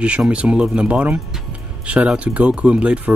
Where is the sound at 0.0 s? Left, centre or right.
Centre.